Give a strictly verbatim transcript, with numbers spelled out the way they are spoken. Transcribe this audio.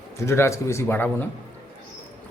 ভিডিওটা আজকে বেশি বাড়াবো না।